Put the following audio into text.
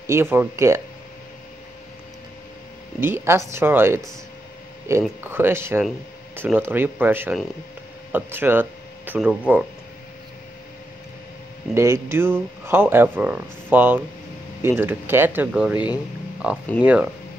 ever get. The asteroids in question do not represent a threat to the world. They do, however, fall into the category of near.